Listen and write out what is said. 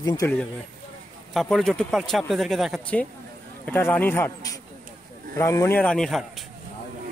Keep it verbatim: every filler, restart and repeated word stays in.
দিন চলে যাবে। তারপরে যতটুকু পারছে আপনাদেরকে দেখাচ্ছি। এটা রানীরহাট, রাঙ্গুনিয়া রানীরহাট।